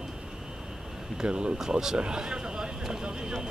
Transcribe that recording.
Get a little closer.